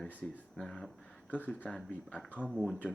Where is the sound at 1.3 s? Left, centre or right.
Left.